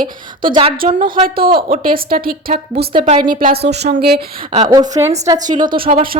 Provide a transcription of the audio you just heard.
তো যার জন্য হয়তো ও টেস্টটা ঠিকঠাক বুঝতে পারেনি, প্লাস ওর সঙ্গে ওর ফ্রেন্ডসরা ছিল, তো সবার সঙ্গে।